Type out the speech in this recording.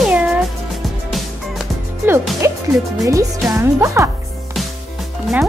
Here. Look, it looks really strong box. Now